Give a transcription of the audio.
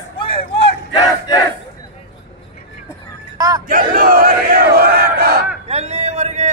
We want justice. ಗೆಲ್ಲುವವರೆಗೆ ಹೋರಾಟ. ಎಲ್ಲಿವರೆಗೆ?